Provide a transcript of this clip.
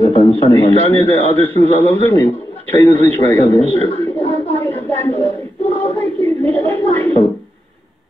Efendim, İhsaniye'de adresinizi alabilir miyim? Çayınızı içmeye geldim. Tabii.